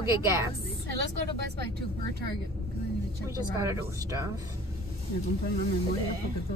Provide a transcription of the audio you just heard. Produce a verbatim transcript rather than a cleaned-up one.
Get gas. And let's go to Best Buy too, or Target. 'Cause I need to check We just gotta do stuff. Me compré una memoria porque.